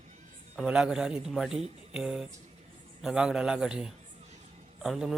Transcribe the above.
આમાં લાગત આ રીતનું માટી એ ગાંગડા લાગત છે. આમ તમને.